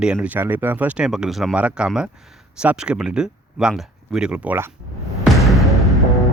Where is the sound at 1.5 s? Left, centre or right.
Centre.